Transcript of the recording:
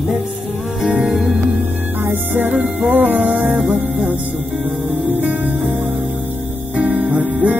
Next time I settled for what felt so close. But